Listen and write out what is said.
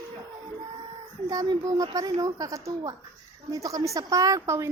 Ang daming bunga pa rin, oh. Kakatuwa. Dito kami sa park, pauwi.